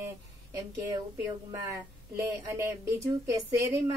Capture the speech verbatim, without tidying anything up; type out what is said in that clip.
એમ કે ઉપયોગમાં લે. અને બીજું કે શેરીમાં.